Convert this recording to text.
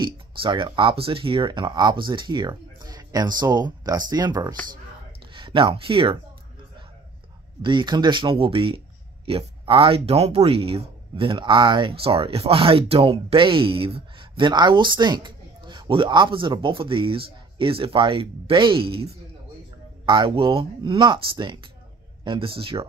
So I got opposite here and an opposite here. And so that's the inverse. Now here, the conditional will be if I don't breathe, then I, sorry, if I don't bathe, then I will stink. Well, the opposite of both of these is if I bathe, I will not stink. And this is your